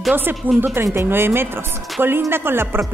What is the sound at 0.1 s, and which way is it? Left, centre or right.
A woman's voice, right.